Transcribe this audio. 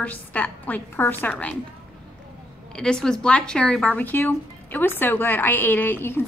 Step, like per serving. This was black cherry barbecue. It was so good. I ate it. You can